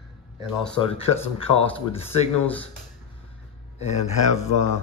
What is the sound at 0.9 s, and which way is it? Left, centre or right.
Speech, centre.